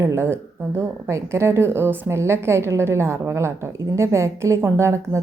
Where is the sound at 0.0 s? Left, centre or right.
Right.